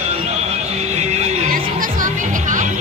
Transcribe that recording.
यशु का शॉपिंग दिखाओ।